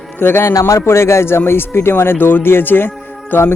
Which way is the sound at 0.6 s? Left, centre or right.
Left.